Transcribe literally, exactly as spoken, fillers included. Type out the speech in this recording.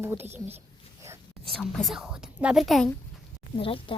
Буде їм. Все, ми заходимо. Добрий день. Нажать.